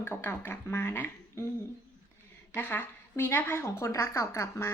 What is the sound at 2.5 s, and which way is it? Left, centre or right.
A woman's voice, left.